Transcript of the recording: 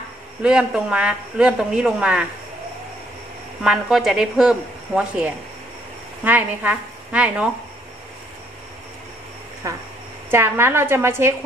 เลื่อนตรงมาเลื่อนตรงนี้ลงมา มันก็จะได้เพิ่มหัวแขน ง่ายไหมคะง่ายเนาะ ค่ะจากนั้นเราจะมาเช็ค